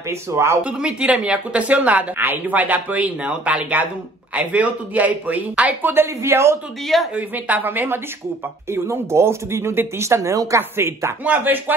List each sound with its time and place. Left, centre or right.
0.1 s speech: right
0.7 s speech: centre; by 6.6 s right
7.2 s speech: right
10.8 s speech: right
11.2 s speech: right